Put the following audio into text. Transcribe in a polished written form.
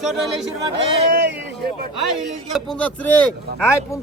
ছোট ইলিশের মাঠে। ইলিশ 50 রে। আয়।